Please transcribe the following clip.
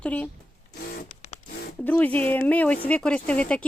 Друзі, ми ось використали такі.